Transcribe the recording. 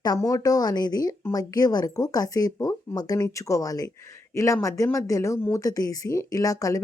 Tomato అనేది మగ్గే వరకు కాసేపు మగ్గనిచ్చుకోవాలి. ఇలా మధ్య మధ్యలో మూత తీసి ఇలా.